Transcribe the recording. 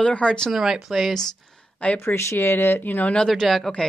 Their heart's in the right place. I appreciate it. You know, another deck. Okay.